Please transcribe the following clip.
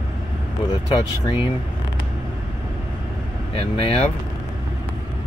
With a touch screen and nav.